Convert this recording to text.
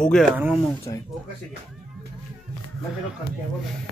हो गया यार मामा चाय।